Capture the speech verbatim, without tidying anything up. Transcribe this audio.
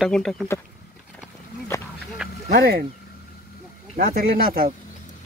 কোনটা কোনটা? মারেন, না থাকলে না থাক।